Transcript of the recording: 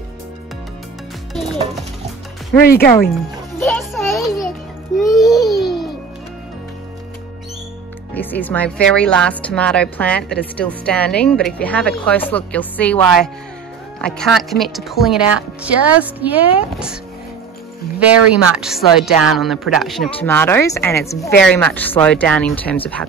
Where are you going? This is me. This is my very last tomato plant that is still standing, but if you have a close look, you'll see why I can't commit to pulling it out just yet. Very much slowed down on the production of tomatoes, and it's very much slowed down in terms of how